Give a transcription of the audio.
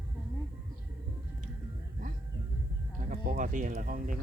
มันก็ปกติแหละของเด็ก